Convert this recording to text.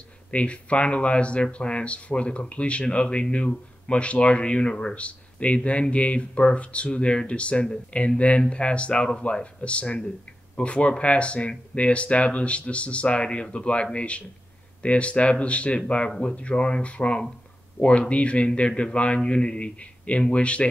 They finalized their plans for the completion of a new, much larger universe. They then gave birth to their descendants and then passed out of life, ascended. Before passing, they established the Society of the Black Nation. They established it by withdrawing from or leaving their divine unity in which they